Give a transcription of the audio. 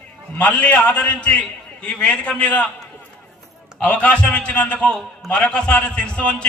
మళ్ళీ ఆదరించి ఈ వేదిక మీద అవకాశం ఇచ్చినందుకు మరొకసారి శిరసు వంచి.